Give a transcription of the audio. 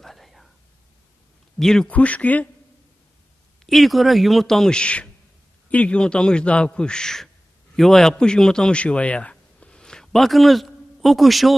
Bir kuş ki ilk olarak yumurtlamış. İlk yumurtlamış daha kuş. Yuva yapmış, yumurtlamış yuvaya. Bakınız o kuşa.